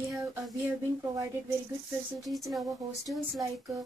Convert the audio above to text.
We have been provided very good facilities in our hostels, like.